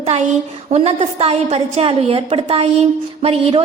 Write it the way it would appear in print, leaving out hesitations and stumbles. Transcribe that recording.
ఉన్నత స్థాయి పరిచయాలు ఏర్పడతాయి. మరి ఈ రోజు